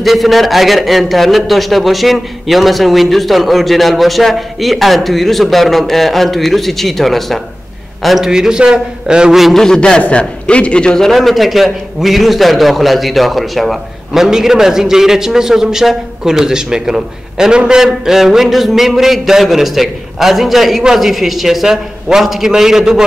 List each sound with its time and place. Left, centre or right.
0.0 s a man's voice: centre
9.4 s a man's voice: centre
9.7 s a man's voice: centre
11.1 s a man's voice: centre